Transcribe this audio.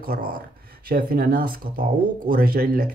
قرار. شايف هنا ناس قطعوك وراجعين لك.